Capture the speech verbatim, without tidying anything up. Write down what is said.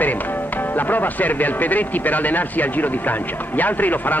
La prova serve al Pedretti per allenarsi al Giro di Francia. Gli altri lo faranno.